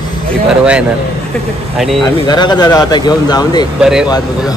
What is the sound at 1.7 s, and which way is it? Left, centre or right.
Speech, centre.